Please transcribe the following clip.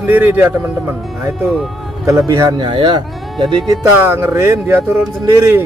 Sendiri dia teman-teman. Nah itu kelebihannya ya. Jadi kita ngerem dia turun sendiri.